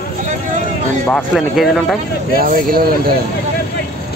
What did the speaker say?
And బాక్స్లో ఎన్ని కేజీలు ఉంటాయి? 50 కిలోలు ఉంటాయి.